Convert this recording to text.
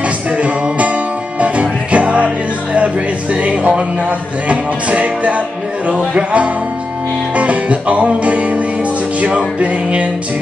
Still, if God is everything or nothing, I'll take that middle ground that only leads to jumping into.